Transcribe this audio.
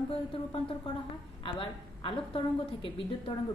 রূপান্তর করা হয়, আবার আলোক তরঙ্গ থেকে বিদ্যুৎ তরঙ্গ।